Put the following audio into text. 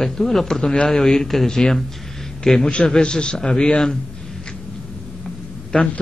Tuve la oportunidad de oír que decían que muchas veces habían tanto.